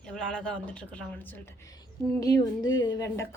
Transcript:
எவ்வளோ அழகாக வந்துட்டுருக்குறாங்கன்னு சொல்லிட்டு. இங்கேயும் வந்து வெண்டைக்காய்.